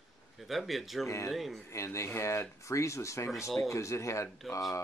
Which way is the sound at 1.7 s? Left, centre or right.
Left.